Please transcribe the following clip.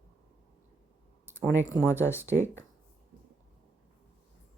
অনেক মজা স্টেক।